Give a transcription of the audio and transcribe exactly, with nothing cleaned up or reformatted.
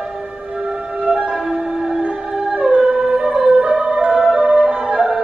(no speech)